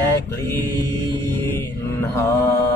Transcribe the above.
Clean heart.